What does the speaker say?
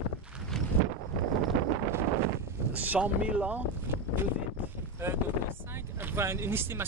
100 000 ans, vous dites? Donc 5, enfin, une estimation.